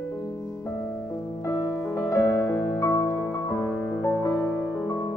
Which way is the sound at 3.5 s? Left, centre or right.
Centre.